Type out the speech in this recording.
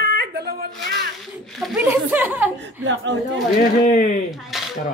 Dalawa na! Ang bilis. Blackout. Yehey! Pero